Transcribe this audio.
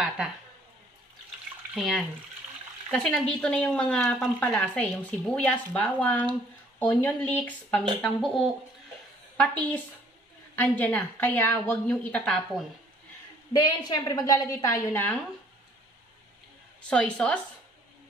Bata. Ayan. Kasi nandito na yung mga pampalasa eh. Yung sibuyas, bawang, onion leeks, pamintang buo, patis, andyan na. Kaya huwag niyong itatapon. Then, syempre, maglalagay tayo ng soy sauce.